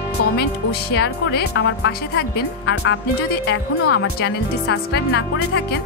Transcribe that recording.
Comment ও share করে আমার পাশে থাকবেন। আর আপনি যদি এখনও আমার চ্যানেলটি সাবস্ক্রাইব না করে থাকেন,